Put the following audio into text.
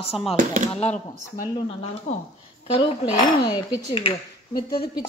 வாசமாக இருக்கும், நல்லாயிருக்கும், ஸ்மெல்லும் நல்லாயிருக்கும். கருவேப்பிலையும் பிச்சு மித்தது பிச்சு.